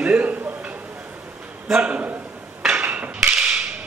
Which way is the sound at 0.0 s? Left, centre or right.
Right.